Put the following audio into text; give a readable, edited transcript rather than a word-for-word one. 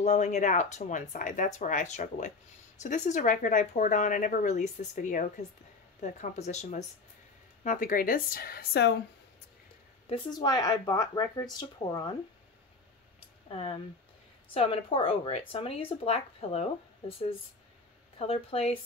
Blowing it out to one side. That's where I struggle with. So this is a record I poured on. I never released this video because the composition was not the greatest. So this is why I bought records to pour on. So I'm going to pour over it. So I'm going to use a black pillow. This is Colorplay